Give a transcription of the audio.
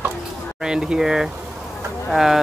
Friend here.